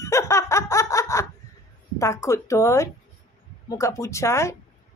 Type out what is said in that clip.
Takut Tun. Muka pucat.